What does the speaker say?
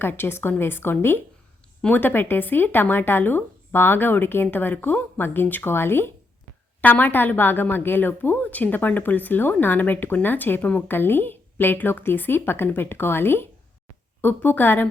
Cut చేసుకొని వేసుకోండి. మూత పెట్టేసి టమాటాలు బాగా ఉడికేంత వరకు మగ్గించుకోవాలి. టమాటాలు బాగా మగ్గేలోపు చింతపండు పులుసులో నానబెట్టుకున్న చేప ముక్కల్ని ప్లేట్లోకి తీసి పక్కన పెట్టుకోవాలి. ఉప్పు కారం.